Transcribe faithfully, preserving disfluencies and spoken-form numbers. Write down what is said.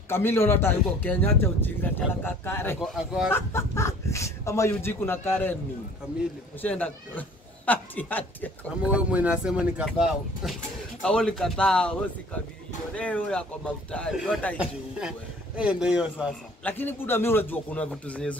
Chameleone hata yuko Kenya, acha ujinga tena kakare. Ako ako Ama U G kuna Karen ni. Kamili. Ushaenda ati ati. Ama wewe mwenye nasema ni kadhaa. Au likataa, wewe si Chameleone, eh, wewe yako mafutari, yote ije huko. Eh, ndio hiyo sasa. Lakini buda, mimi unajua kuna vitu zenye.